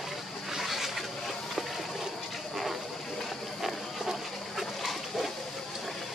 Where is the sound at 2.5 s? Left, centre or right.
Centre.